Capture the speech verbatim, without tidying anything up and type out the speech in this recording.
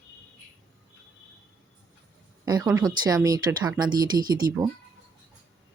এখন হচ্ছে আমি একটা ঢাকনা দিয়ে ঢেকে দিব।